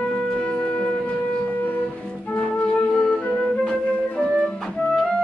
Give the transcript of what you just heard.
(no speech)